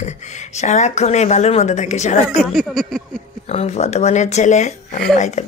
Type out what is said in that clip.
সারাক্ষণ এই বালুর মধ্যে থাকে সারাক্ষণ। আমার ফুফাতো বোনের ছেলে আমার বাড়িতে।